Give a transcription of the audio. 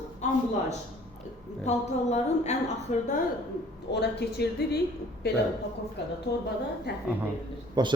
Ambalaj. Paltarların ən axırda ora keçirdirik, belə upakovkada, torbada təhvil verilir. Başa.